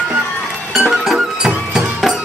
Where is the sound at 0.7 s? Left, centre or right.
Centre.